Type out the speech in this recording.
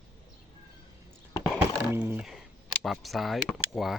มีปรับซ้ายขวา